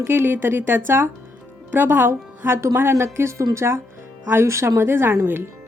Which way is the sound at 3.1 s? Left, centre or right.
Right.